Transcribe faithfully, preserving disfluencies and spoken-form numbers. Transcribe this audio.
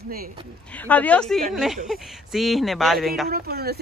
Adiós, cisne. Cisne, vale, venga.